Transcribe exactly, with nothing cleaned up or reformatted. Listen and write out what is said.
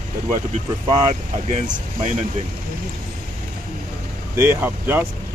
That were to be preferred against Maina Njenga. They have just